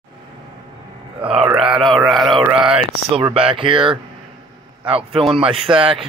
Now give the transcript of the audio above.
All right, all right, all right. Silverbac here. Out filling my sack.